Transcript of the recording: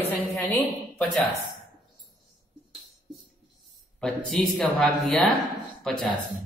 संख्या यानी 50, 25 का भाग दिया 50 में।